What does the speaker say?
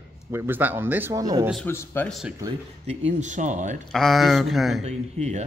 Was that on this one? or? No, This was basically the inside. Oh, okay. This would have been here.